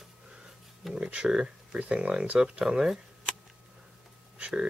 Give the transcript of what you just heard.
Make sure everything lines up down there. Make sure